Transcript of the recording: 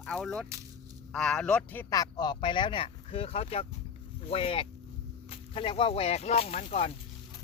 เอารถที่ตักออกไปแล้วเนี่ย คือเขาจะ แหวก เขาเรียกว่าแหวกร่องมันก่อน